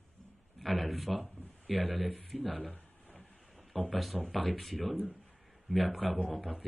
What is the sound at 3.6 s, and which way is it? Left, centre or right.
Speech, centre.